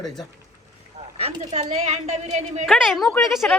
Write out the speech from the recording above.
आमचं चाललंय अंडा बिर्याणी. कडे मोकळी कशाला?